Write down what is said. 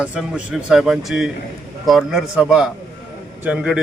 हसन मुश्रीफ साहेबांची कॉर्नर सभा चंदगड.